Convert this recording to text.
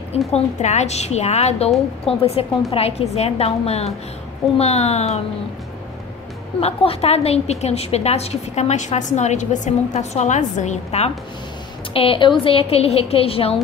Encontrar desfiado ou quando você comprar e quiser dar uma cortada em pequenos pedaços, que fica mais fácil na hora de você montar sua lasanha, tá? Eu usei aquele requeijão.